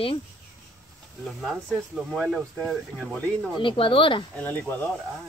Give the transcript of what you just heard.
Los nances los muele usted en el molino? Licuadora. En la licuadora. Ah.